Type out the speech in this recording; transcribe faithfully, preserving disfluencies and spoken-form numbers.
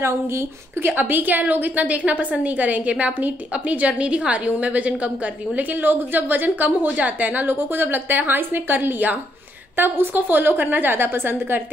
आऊंगी, क्योंकि अभी क्या है लोग इतना देखना पसंद नहीं करेंगे। मैं अपनी अपनी जर्नी दिखा रही हूँ, मैं वजन कम कर रही हूँ, लेकिन लोग जब वजन कम हो जाता है ना, लोगों को जब लगता है हाँ इसने कर लिया, तब उसको फॉलो करना ज़्यादा पसंद करते।